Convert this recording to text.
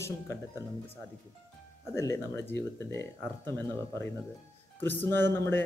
കണ്ടെത്താൻ നമുക്ക് സാധിക്കും. അതല്ലേ നമ്മുടെ ജീവിതത്തിന്റെ അർത്ഥം എന്ന് പറയുന്നത്. ക്രിസ്തുനാഥൻ നമ്മുടെ